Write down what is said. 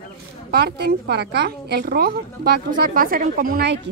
Parten para acá, el rojo va a cruzar, va a ser como una X.